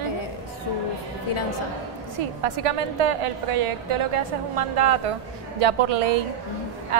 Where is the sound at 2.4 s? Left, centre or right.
Right.